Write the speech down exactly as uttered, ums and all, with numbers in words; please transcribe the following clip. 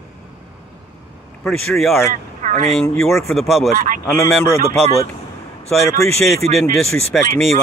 Pretty sure you are. Yes, correct. I mean, you work for the public. I, I I'm a member of the public. So I'd appreciate if you didn't disrespect me.